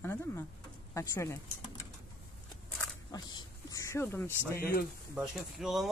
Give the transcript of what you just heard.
Anladın mı? Bak şöyle. Ay düşüyordum işte. Başka fikri olan.